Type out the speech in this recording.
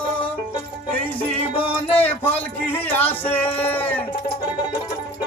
এই জীবনে ফল কি আছে?